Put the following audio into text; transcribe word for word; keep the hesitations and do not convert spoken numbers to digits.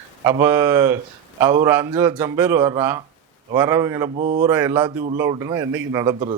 அப்போ ஒரு அஞ்சு லட்சம் பேர் வர்றான். வர்றவங்களை பூரா எல்லாத்தையும் உள்ளே விட்டுனா என்னைக்கு நடத்துறது?